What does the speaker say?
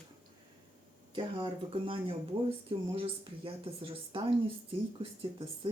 Тягар виконання обов'язків може сприяти зростанню стійкості та силі.